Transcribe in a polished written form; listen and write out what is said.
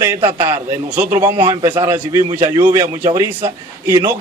De esta tarde nosotros vamos a empezar a recibir mucha lluvia, mucha brisa y no.